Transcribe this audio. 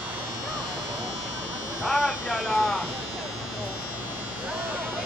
Cambiala!